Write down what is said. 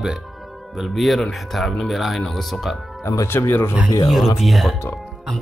Bal biyaron xitaa cabno meelaha inooga soo qaad, amba jab yaro rabiya oo nafta ku qabto.